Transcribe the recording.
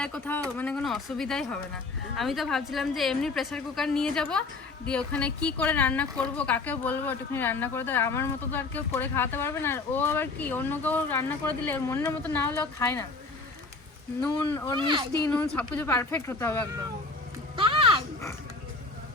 কোথাও মানে কোনো অসুবিধাই হবে না। আমি তো ভাবছিলাম যে এমনি প্রেসার কুকার নিয়ে যাব, দিয়ে ওখানে কি করে রান্না করব, কাকে বলবো একটুখানি রান্না করে দাও, আমার মতো তো আর কেউ করে খাওয়াতে পারবে না। আর ও আবার কি অন্য কেউ রান্না করে দিলে ওর মনের মতো না হলেও খায় না। নুন, ওর মিষ্টি নুন সব কিছু পারফেক্ট হতে হবে একদম। তাই।